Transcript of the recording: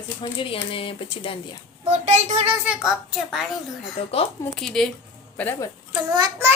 પછી ખંજરી અને પછી દાંડિયા. બોટલ થોડો છે, કપ છે, પાણી થોડો. હા, તો કપ મૂકી દે, બરાબર. પણ હું હાથમાં.